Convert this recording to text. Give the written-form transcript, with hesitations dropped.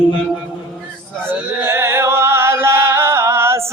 সাল্লি।